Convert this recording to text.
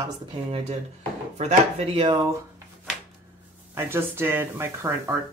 That was the painting I did for that video. I just did my current art.